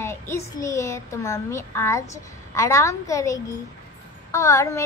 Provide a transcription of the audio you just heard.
है, इसलिए तो मम्मी आज आराम करेगी। और।